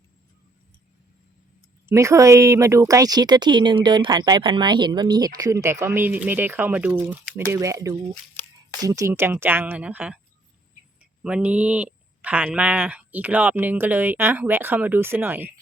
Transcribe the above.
ไม่เคยมาดูใกล้ชิดสักทีหนึ่งเดินผ่านไปผ่านมาเห็นว่ามีเห็ดขึ้น แต่ก็ไม่ได้เข้ามาดู ไม่ได้แวะดู จริง ๆ จังๆอะนะคะ วันนี้ผ่านมาอีกรอบนึงก็เลยอ่ะแวะเข้ามาดูซะหน่อย